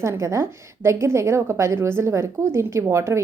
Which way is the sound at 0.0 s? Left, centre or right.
Right.